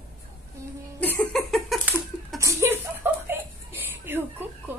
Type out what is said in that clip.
Uhum. Que foi? Eu cocô.